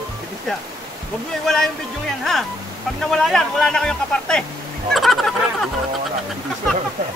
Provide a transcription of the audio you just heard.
Ebidensya. Huwag niyo iwala yung video yan, ha? Pag nawala yan, wala na kayong kaparte. Hindi mawawala. Ebidensya.